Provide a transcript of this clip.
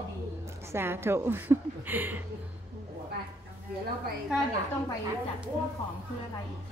สาธุ ไปเดี๋ยวเราไป ก็เดี๋ยวต้องไปจัดซื้อของซื้ออะไรอีก